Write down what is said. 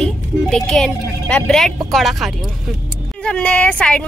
लेकिन मैं ब्रेड पकौड़ा खा रही हूँ। हमने साइड।